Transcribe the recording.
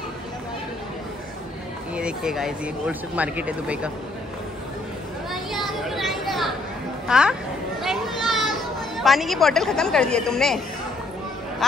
ये देखिए गाइस, ये गोल्ड सुक मार्केट है दुबई का। हाँ, पानी की बोतल ख़त्म कर दी है तुमने।